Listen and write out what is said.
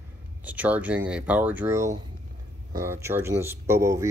It's charging a power drill, charging this Bobo V